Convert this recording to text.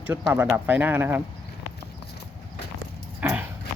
ชุดปรับระดับไฟหน้านะครับ